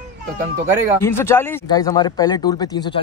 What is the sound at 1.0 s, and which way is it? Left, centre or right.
Speech, centre.